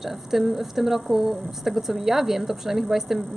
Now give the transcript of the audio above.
W tym roku, z tego co ja wiem, to przynajmniej chyba jestem